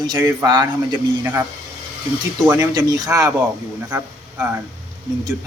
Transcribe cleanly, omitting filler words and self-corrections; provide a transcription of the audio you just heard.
รื่องใช้ไฟฟ้านะครับมันจะมีนะครับถึงที่ตัวเนี้มันจะมีค่าบอกอยู่นะครับ